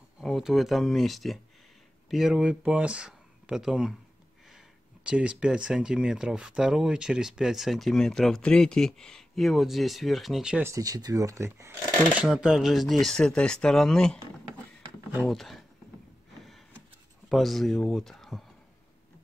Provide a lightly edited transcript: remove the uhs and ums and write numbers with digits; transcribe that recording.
Вот в этом месте первый паз, потом через 5 сантиметров второй, через 5 сантиметров третий. И вот здесь в верхней части четвертый. Точно так же здесь с этой стороны. Вот пазы вот.